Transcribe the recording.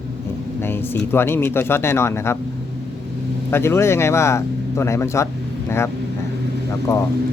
ใน 4 ตัวนี้มีตัวช็อตแน่นอนนะครับ เราจะรู้ได้ยังไงว่าตัวไหนมันช็อตนะครับแล้วก็